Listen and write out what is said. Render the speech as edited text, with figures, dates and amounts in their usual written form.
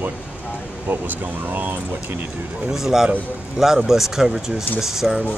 What was going wrong? What can you do to? It was a lot of bust coverages, missed assignments.